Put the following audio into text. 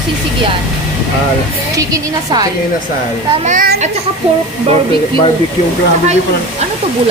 Sisig yan. Chicken inasal. Chicken inasal. At saka pork barbecue. Barbecue. Grabe, di Saka yung, ano to,